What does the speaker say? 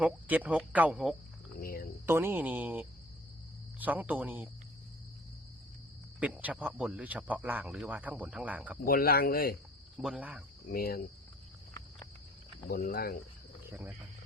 6 76 96 แม่น ตัวนี้นี่สองตัวนี้ เป็นเฉพาะบนหรือเฉพาะล่างหรือว่าทั้งบนทั้งล่างครับ บนล่างเลย บนล่าง แม่นบนล่าง เขียนไว้ก่อน